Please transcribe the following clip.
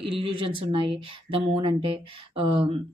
Illusions ఉన్నాయి. The moon అంటే.